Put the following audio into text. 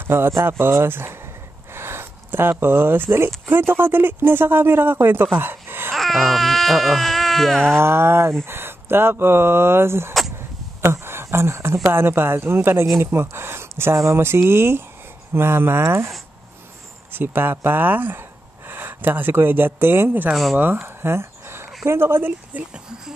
Oo, tapos, dali, kwento ka, dali. Nasa camera ka, kwento ka. Oo, yan. Tapos, oh, ano pa? Anong panaginip mo? Kasama mo si Mama, si Papa, tsaka si Kuya Justin, kasama mo, ha? Kwento ka, dali, dali.